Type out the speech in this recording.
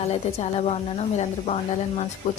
అయితే చాలా బాగున్నాను. మీరందరూ బాగుండాలని మనస్ఫూర్తి.